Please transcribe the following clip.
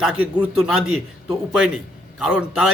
তাকে গুরুত্ব না দিয়ে তো উপায় নেই, কারণ তারা।